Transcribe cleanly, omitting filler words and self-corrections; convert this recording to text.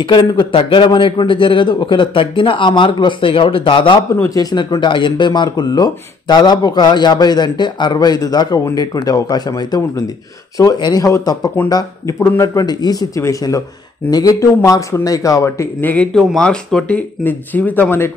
ఇక్కడ నీకు తగ్గడం అనేటువంటి జరగదు. ఒకవేళ తగ్గిన ఆ మార్కులు వస్తాయి కాబట్టి దాదాపు నువ్వు చేసినటువంటి ఆ 80 మార్కుల్లో దాదాపు ఒక 55 అంటే 65 దాకా ఉండేటువంటి అవకాశం అయితే ఉంటుంది. సో ఎనీహౌ తప్పకుండా ఇప్పుడున్నటువంటి ఈ సిచ్యువేషన్లో నెగటివ్ మార్క్స్ ఉన్నాయి కాబట్టి నెగటివ్ మార్క్స్ తోటి నీ జీవితం.